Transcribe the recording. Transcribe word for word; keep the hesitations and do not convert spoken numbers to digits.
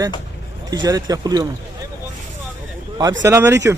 Ticaret yapılıyor mu? Abi selamünaleyküm.